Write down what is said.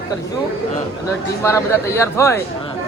કરશું અને ટીમ વાળા બધા તૈયાર થાય.